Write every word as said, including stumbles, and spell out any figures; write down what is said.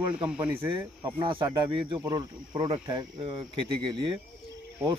World company से अपना साडा वीर जो प्रोडक्ट है खेती के लिए और।